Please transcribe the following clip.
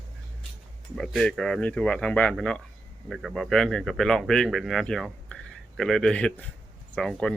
ບ່າວເຕ້ກໍມີທຸລະທາງบ้านเพิ่นเนาะ แล้วก็บ่าวแพนเพิ่นก็ไปร้องเพลงแบบนี้นะพี่น้อง ก็เลยได้เฮ็ดสองคน